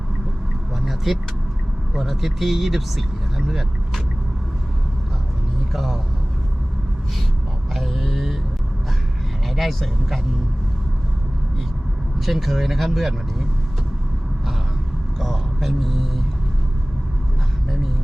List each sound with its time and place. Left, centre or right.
0.9 s vehicle: centre
2.0 s speech: centre
5.7 s speech: centre
7.7 s a sound: centre
9.6 s speech: centre
12.2 s speech: centre
15.2 s a sound: centre